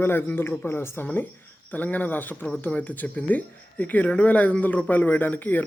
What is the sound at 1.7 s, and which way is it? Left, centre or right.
Speech, left.